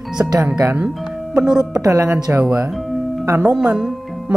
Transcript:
Sedangkan menurut pedalangan Jawa, Anoman